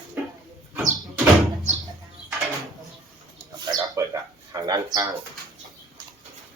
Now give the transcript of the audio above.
ต่อไปก็เปิดจากทางด้านข้าง